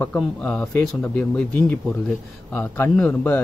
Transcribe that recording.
பக்கம் ஃபேஸ் வந்து அப்படியே ரொம்ப வீங்கி போகிறது, கண்ணு ரொம்ப